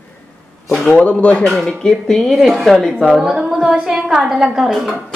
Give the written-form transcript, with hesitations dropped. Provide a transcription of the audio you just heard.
അപ്പൊ ഗോതമ്പ് ദോശയാണ് എനിക്ക് തീരെ ഇഷ്ടമല്ല ഈ സാധനം. ഗോതമ്പ് ദോശയും കടലക്കറിയും.